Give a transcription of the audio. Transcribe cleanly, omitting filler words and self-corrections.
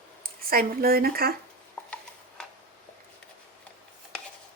ใส่หมดเลยนะคะ